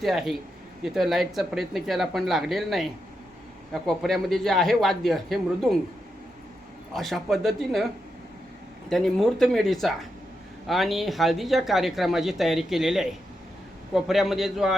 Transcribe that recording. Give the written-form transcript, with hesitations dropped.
आहे. तिथं लाईटचा प्रयत्न केला पण लागलेला नाही. या कोपऱ्यामध्ये जे आहे वाद्य हे मृदुंग. अशा पद्धतीनं त्यांनी मुहूर्तमेढीचा आणि हळदीच्या कार्यक्रमाची तयारी केलेली आहे. कोपऱ्यामध्ये जो.